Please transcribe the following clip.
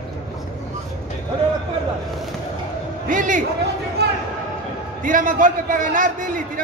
Billy, tira más golpes para ganar, Billy. Tira.